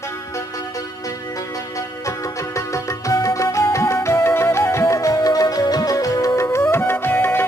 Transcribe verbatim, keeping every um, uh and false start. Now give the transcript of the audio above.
(no speech)